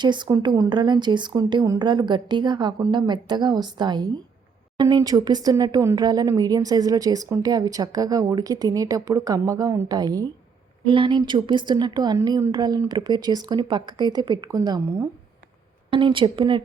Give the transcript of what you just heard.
చేసుకుంటూ ఉండ్రాలను చేసుకుంటే ఉండ్రాలు గట్టిగా కాకుండా మెత్తగా వస్తాయి. నేను చూపిస్తున్నట్టు ఉండ్రాలను మీడియం సైజులో చేసుకుంటే అవి చక్కగా ఉడికి తినేటప్పుడు కమ్మగా ఉంటాయి. ఇలా నేను చూపిస్తున్నట్టు అన్ని ఉండ్రాలను ప్రిపేర్ చేసుకొని పక్కకైతే పెట్టుకుందాము. నేను చెప్పినట్టు.